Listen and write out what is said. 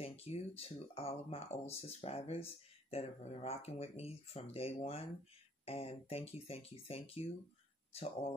Thank you to all of my old subscribers that have been rocking with me from day one. And thank you, thank you, thank you to all.